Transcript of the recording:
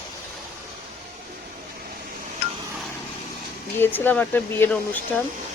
গিয়েছিলাম একটা বিয়ের অনুষ্ঠান।